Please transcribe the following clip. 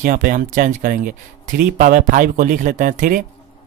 यहाँ पे हम चेंज करेंगे, 3 पावर 5 को लिख लेते हैं 3।